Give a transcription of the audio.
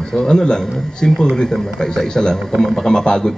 So ano lang, simple rhythm lang, pa isa-isa lang. Baka mapagod.